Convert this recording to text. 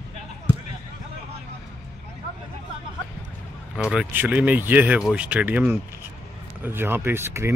और एक्चुअली में ये है वो स्टेडियम जहाँ पे स्क्रीन।